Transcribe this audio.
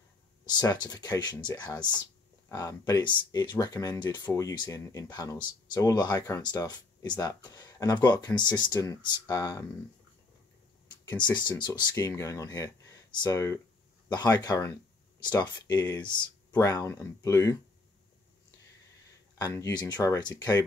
certifications it has, but it's recommended for use in panels. So all the high current stuff is that, and I've got a consistent sort of scheme going on here. So the high current stuff is brown and blue, and using tri-rated cable.